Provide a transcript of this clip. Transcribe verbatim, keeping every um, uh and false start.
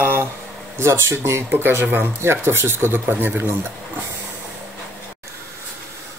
A za trzy dni pokażę Wam, jak to wszystko dokładnie wygląda.